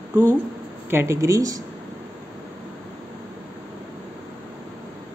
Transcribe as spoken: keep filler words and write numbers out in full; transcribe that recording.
Two categories.